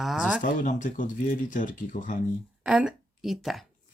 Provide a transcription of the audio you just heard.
Zostały nam tylko dwie literki, kochani. N i T.